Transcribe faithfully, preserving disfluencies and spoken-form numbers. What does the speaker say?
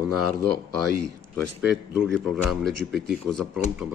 Leonardo A I, to je spet drugi program, ne G P T kot za promptom.